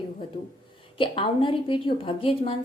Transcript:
હતું કે આવનારી પેઢીઓ ભાગ્યે જ માનશે.